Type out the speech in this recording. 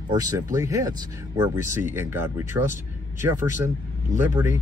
Or simply heads, where we see In God We Trust, Jefferson, Liberty.